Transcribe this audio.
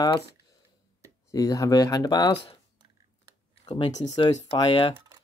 These are rear handlebars. Got maintenance those, fire.